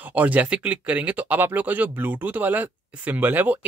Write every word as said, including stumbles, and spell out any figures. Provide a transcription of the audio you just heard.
और जैसे क्लिक करेंगे तो अब आप लोग का जो ब्लूटूथ वाला सिंबल है वो।